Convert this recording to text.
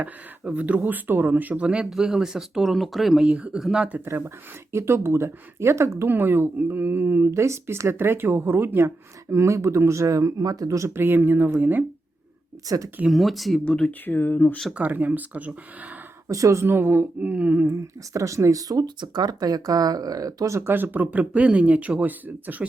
В другу сторону, щоб вони двигалися в сторону Крима, їх гнати треба. І то буде. Я так думаю, десь після 3 грудня ми будемо вже мати дуже приємні новини. Це такі емоції будуть, ну, шикарні, я вам скажу. Ось знову страшний суд, це карта, яка теж каже про припинення чогось, це щось.